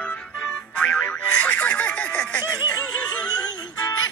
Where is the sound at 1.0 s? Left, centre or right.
Centre.